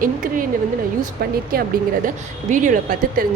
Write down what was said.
Ingredient வந்து நான் use பண்ணியிருக்கேன் அப்படிங்கிறத வீடியோவில் பார்த்து தெரிஞ்சு.